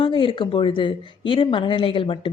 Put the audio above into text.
இருக்கும் பொழுது இரு மனநிலைகள் மட்டுமே.